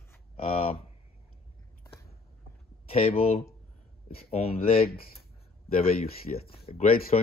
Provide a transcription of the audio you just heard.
table, its own legs, the way you see it. A great sewing.